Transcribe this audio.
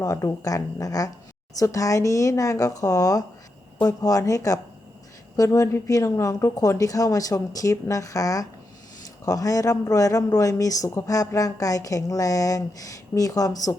รอดูกันนะคะ สุดท้ายนี้นางก็ขอ อวยพรให้กับ เพื่อนๆพี่ๆน้องๆทุกคนที่เข้ามาชมคลิปนะคะ ขอให้ร่ำรวยร่ำรวยมีสุขภาพร่างกายแข็งแรง มีความสุข